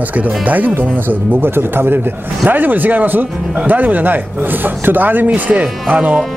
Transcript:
ますけど、大丈夫と思います。僕はちょっと食べてみて。大丈夫に違います？大丈夫じゃない。ちょっと味見して。